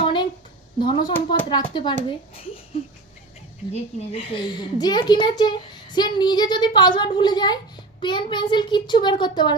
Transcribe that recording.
অনেক ধনসম্পদ রাখতে পারবে। যে কিনেছে সেই। যে কিনেছে সে নিজে যদি পাসওয়ার্ড ভুলে যায়, পেন পেন্সিল কিচ্ছু বের করতে পারবে।